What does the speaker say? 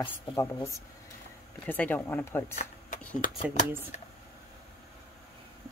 The bubbles, because I don't want to put heat to these.